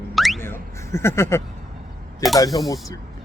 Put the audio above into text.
맞네요. 계단 혐오증.